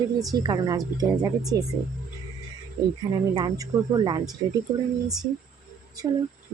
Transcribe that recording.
দিয়েছি, কারণ আজ বিকেলে যাবে চেসে। এইখানে আমি লাঞ্চ করব, লাঞ্চ রেডি করে নিয়েছি। চলো।